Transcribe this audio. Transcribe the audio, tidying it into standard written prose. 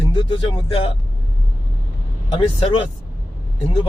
हिंदुत्वाचा मुद्दा आम्ही सर्वच हिंदू.